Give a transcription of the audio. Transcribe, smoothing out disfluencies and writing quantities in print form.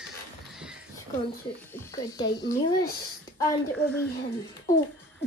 Just going to date newest, and it will be him. Oh.